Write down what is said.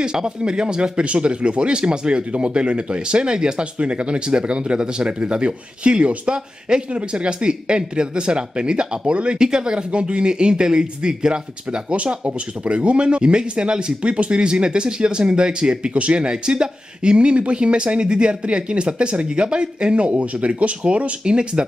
Από αυτή τη μεριά μας γράφει περισσότερες πληροφορίες και μας λέει ότι το μοντέλο είναι το S1, οι διαστάσεις του είναι 160x134x32 χιλιοστά, έχει τον επεξεργαστή N3450 Apollo Lake, η κάρτα γραφικών του είναι Intel HD Graphics 500 όπως και στο προηγούμενο, η μέγιστη ανάλυση που υποστηρίζει είναι 4096x2160, η μνήμη που έχει μέσα είναι DDR3 και είναι στα 4 GB, ενώ ο εσωτερικός χώρος είναι